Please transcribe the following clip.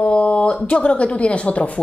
Yo creo que tú tienes otro fuego.